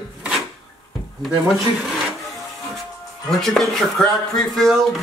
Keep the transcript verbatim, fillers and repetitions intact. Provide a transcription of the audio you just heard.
And then once you once you get your crack pre-filled,